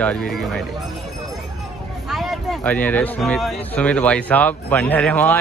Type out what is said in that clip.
राजवीर की मैंने। और ये रे सुमित भाई साहब भंडारे।